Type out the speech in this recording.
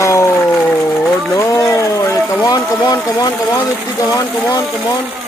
Oh no! Come on, come on, come on, come on, Dipti, come on, come on, come on.